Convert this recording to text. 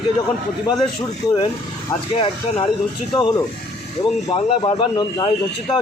যখন প্রতিবাদের সুর তোলেন, আজকে একটা নারী ধর্ষিত হলো এবং বাংলায় বারবার নারী ধর্ষিত।